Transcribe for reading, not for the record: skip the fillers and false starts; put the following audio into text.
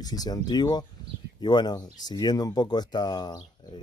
Edificio antiguo. Y bueno, siguiendo un poco esta